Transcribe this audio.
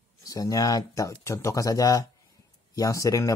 Misalnya kita contohkan saja yang sering.